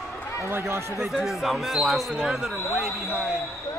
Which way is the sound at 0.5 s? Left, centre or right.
Right.